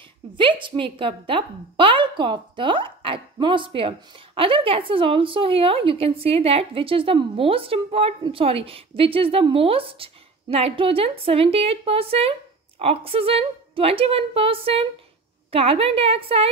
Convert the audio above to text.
which make up the bulk of the atmosphere. Other gases also here, you can say that which is the most important, sorry, which is the most: nitrogen 78%, oxygen 21%, carbon dioxide.